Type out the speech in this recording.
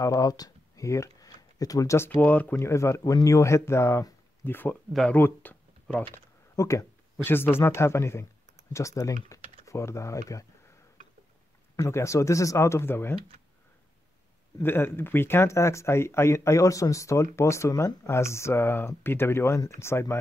Route here. It will just work when you hit the root route. Okay, which is does not have anything, just the link for the API. Okay, so this is out of the way. We can't access. I also installed Postman as PWO inside my.